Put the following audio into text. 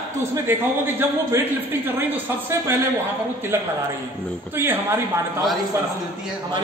तो उसमें देखा होगा कि जब वो वेट लिफ्टिंग कर रही है तो सबसे पहले वहां पर वो तिलक लगा रही है। तो ये हमारी मान्यताओं के ऊपर, हमारी।